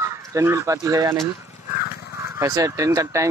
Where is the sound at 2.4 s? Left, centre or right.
Right.